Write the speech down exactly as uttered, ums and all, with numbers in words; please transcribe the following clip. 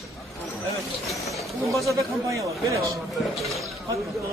Evet. Bugün pazarda kampanya var. Beleş. Hadi.